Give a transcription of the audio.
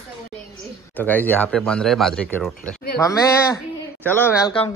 तो गाइस, यहाँ पे बन रहे बाजरे के रोटले। मम्मी, चलो welcome.